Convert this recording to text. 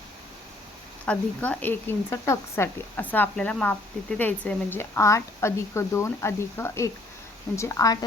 अधिक 1 इंच टकसाठी असं आपल्याला माप तिथे द्यायचं आहे. म्हणजे 8 अधिक 2 अधिक 1 म्हणजे 8.